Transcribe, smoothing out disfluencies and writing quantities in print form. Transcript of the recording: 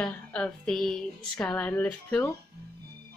Of the Skyline Lift Pool.